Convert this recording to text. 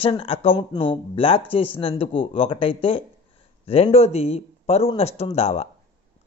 అకౌంట్ను బ్లాక్ చేసినందుకు ఒకటైతే, రెండోది పరువు నష్టం దావా.